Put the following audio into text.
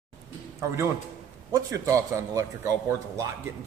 How are we doing? What's your thoughts on electric outboards? A lot getting